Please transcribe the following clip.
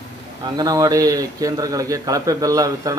ಅಂಗನವಾಡಿ ಕೇಂದ್ರಗಳಿಗೆ ಕಳಪೆ ಬೆಲ್ಲ ವಿತರಣೆ.